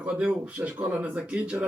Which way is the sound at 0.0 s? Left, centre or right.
Right.